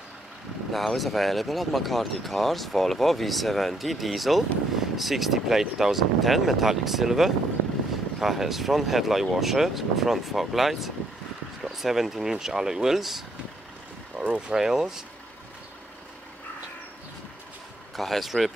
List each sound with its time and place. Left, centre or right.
0.7 s speech: centre
14.2 s vehicle: centre
14.5 s speech: centre
17.9 s speech: centre